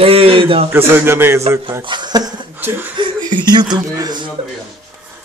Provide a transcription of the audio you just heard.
Köszönj a nézőknek! YouTube.